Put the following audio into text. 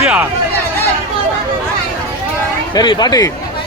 சரி பாட்டி.